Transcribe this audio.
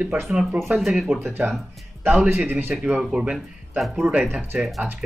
Personal profile থেকে করতে চান তাহলে সেই জিনিসটা কিভাবে করবেন তার পুরোটাই থাকছে আজকের।